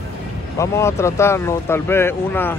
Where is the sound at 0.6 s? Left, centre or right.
Centre.